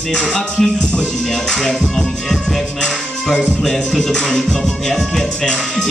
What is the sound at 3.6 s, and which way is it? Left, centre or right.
Music, centre.